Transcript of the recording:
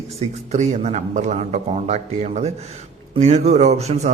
63 എന്ന നമ്പറിലാണ് കേട്ടോ കോൺടാക്ട് ചെയ്യേണ്ടത്. നിങ്ങൾക്ക് ഒരു ഓപ്ഷൻസ്.